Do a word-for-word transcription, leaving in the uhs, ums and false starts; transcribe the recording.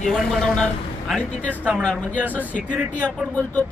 जेवण बनवणार आणि तिथेच थांबणार. म्हणजे असं सिक्युरिटी आपण बोलतो.